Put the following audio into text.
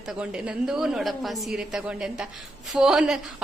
ತಗೊಂಡೆ, ನಂದು ನೋಡಪ್ಪ ಸೀರೆ ತಗೊಂಡೆ ಅಂತ ಫೋನ್.